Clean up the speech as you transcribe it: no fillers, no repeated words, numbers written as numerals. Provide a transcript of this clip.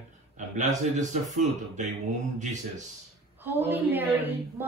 and blessed is the fruit of thy womb, Jesus. Holy Mary,